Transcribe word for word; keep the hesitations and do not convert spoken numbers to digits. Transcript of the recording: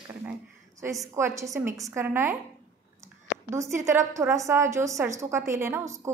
करना है। सो इसको अच्छे से मिक्स करना है। दूसरी तरफ थोड़ा सा जो सरसों का तेल है ना उसको।